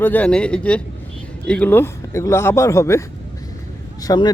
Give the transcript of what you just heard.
যায়নি, এই যে এগুলো আবার হবে সামনে।